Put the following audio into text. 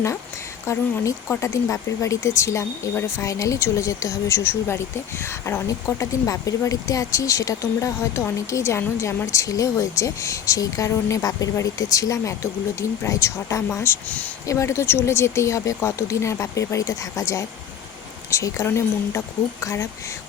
না, কারণ অনেক কটা দিন বাপের বাড়িতে ছিলাম, এবারে ফাইনালি চলে যেতে হবে শ্বশুর বাড়িতে। আর অনেক কটা দিন বাপের বাড়িতে আছি সেটা তোমরা হয়তো অনেকেই জানো যে আমার ছেলে হয়েছে, সেই কারণে বাপের বাড়িতে ছিলাম এতগুলো দিন, প্রায় 6টা মাস। এবারে তো চলে যেতেই হবে, কতদিন আর বাপের বাড়িতে থাকা যায়, সেই কারণে মনটা খুব খারাপ।